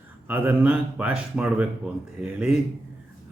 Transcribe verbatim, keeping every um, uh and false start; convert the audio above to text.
ಅದನ್ನು ಕ್ವಾಶ್ ಮಾಡಬೇಕು ಅಂತ ಹೇಳಿ.